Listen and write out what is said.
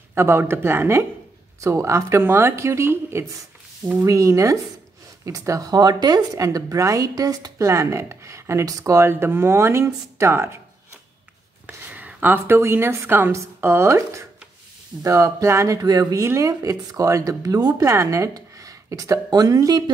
About the planet. So after Mercury, it's Venus. It's the hottest and the brightest planet, and it's called the morning star. After Venus comes Earth, the planet where we live. It's called the blue planet. It's the only